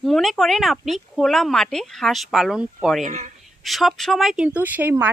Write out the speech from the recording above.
মনে করেন আপনি খোলা মাঠে হাঁস পালন করেন, সব সময় কিন্তু সেই